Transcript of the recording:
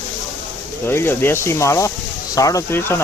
જોઈ લો, દેશી માલો 3700.